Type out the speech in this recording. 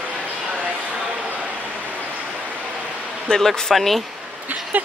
They look funny.